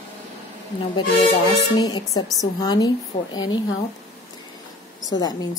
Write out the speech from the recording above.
Nobody has asked me except Suhani for any help. So that means